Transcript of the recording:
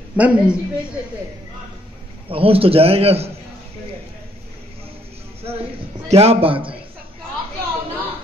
Ma'am पहुंच तो जाएगा। क्या बात है।